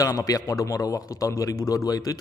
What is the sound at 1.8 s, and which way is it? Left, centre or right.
Speech, left.